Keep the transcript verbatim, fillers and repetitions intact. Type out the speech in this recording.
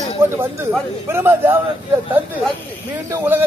கொண்டு வந்து பிரம்ம தேவனத்தை தந்து மீண்டும் உலக.